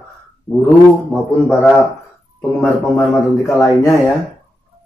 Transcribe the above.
guru maupun para penggemar-penggemar matematika lainnya ya.